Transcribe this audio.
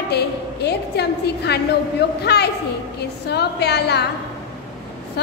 માટે 1 ચમચી ખાંડનો ઉપયોગ થાય છે કે 100 પ્યાલા.